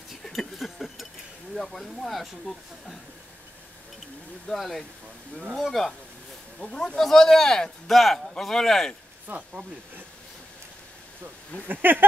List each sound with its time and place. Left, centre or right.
0.2 s a sound: centre
1.5 s speech: centre
4.6 s speech: centre
6.6 s speech: centre
7.0 s speech: centre
9.3 s speech: right
11.6 s speech: right